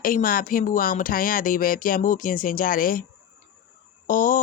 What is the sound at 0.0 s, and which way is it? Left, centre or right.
A woman's voice, left.